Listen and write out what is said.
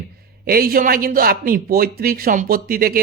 এই সময় কিন্তু আপনি পৈতৃক সম্পত্তি থেকে